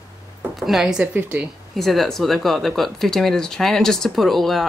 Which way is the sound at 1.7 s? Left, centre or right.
Centre.